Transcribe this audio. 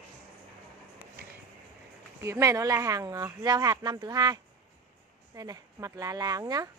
Kiếm này nó là hàng gieo hạt năm thứ hai. Đây này, mặt lá láng nhá.